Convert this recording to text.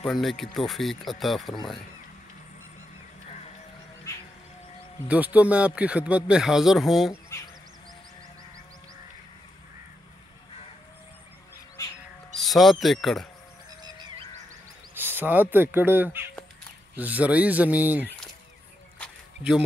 पढ़ने की तौफीक अता फरमाए। दोस्तों, मैं आपकी खिदमत में हाज़िर हूँ। 7 एकड़ ज़रई ज़मीन जो।